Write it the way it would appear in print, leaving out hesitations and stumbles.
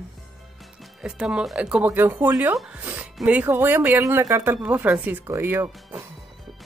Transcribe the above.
Estamos como que en julio me dijo: "Voy a enviarle una carta al Papa Francisco". Y yo,